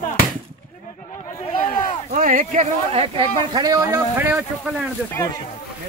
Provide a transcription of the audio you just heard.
اوئے، اک اک منٹ کھڑے ہو جاؤ، کھڑے ہو، چک لین دیو۔